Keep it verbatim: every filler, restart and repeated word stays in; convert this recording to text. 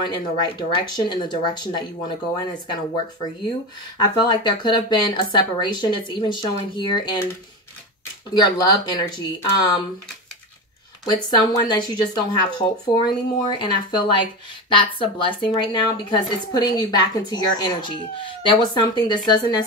In the right direction, in the direction that you want to go in. It's going to work for you. I feel like there could have been a separation. It's even showing here in your love energy, um, with someone that you just don't have hope for anymore. And I feel like that's a blessing right now because it's putting you back into your energy. There was something that doesn't necessarily